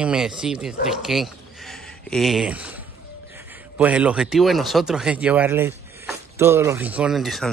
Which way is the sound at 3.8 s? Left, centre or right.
Centre.